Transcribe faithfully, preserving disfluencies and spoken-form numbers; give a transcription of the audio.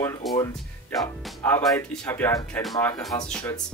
Und ja, Arbeit, ich habe ja eine kleine Marke, Hasse Shirts.